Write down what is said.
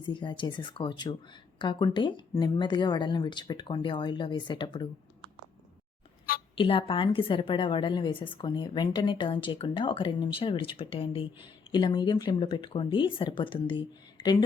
ఈజీగా చేసేసుకోవచ్చు. కాకుంటే నెమ్మదిగా వడల్ని విడిచిపెట్టుకోండి ఆయిల్లో వేసేటప్పుడు. ఇలా ప్యాన్కి సరిపడా వడల్ని వేసేసుకొని వెంటనే టర్న్ చేయకుండా ఒక 2 నిమిషాలు విడిచిపెట్టేయండి. ఇలా మీడియం ఫ్లేమ్లో పెట్టుకోండి, సరిపోతుంది. రెండు.